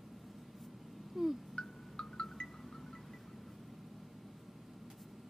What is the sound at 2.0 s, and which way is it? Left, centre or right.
Music, centre.